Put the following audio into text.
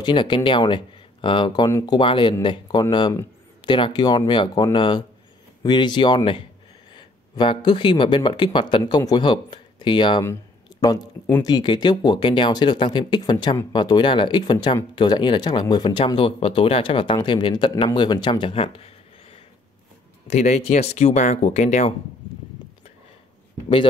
Chính là Kendel này, con Cobalion này, con Terrakion với cả con Virizion này. Và cứ khi mà bên bạn kích hoạt tấn công phối hợp thì đòn ulti kế tiếp của Kendel sẽ được tăng thêm x% và tối đa là x%, kiểu dạng như là chắc là 10% thôi, và tối đa chắc là tăng thêm đến tận 50% chẳng hạn. Thì đây chính là skill 3 của Kendel. Bây giờ.